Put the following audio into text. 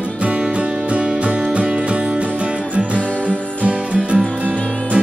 (no speech)